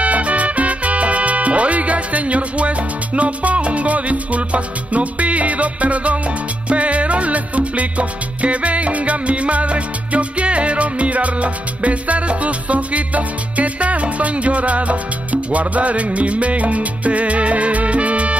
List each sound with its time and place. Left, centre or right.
0.0 s music: right